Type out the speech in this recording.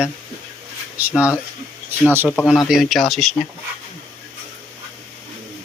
Sinasalpak na natin yung chassis niya.